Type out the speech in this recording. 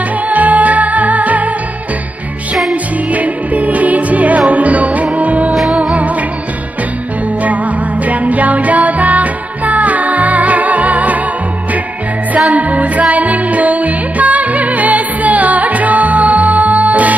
深情比酒浓，我俩摇摇荡荡，散步在柠檬一般月色中。